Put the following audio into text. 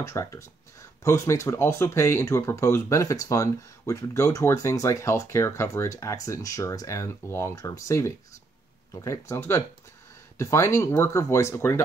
Contractors. Postmates would also pay into a proposed benefits fund, which would go toward things like health care coverage, accident insurance, and long-term savings. Okay, sounds good. Defining worker voice, according to